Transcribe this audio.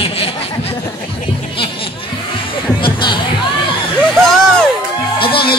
Abang.